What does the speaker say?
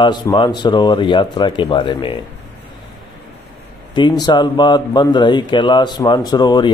मानसरोवर यात्रा के बारे में। 3 साल बाद बंद रही कैलाश मानसरोवर।